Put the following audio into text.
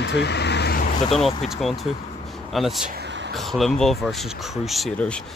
To. I don't know if Pete's going to. And it's Clinville versus Crusaders.